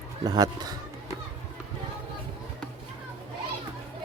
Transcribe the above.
Lahat.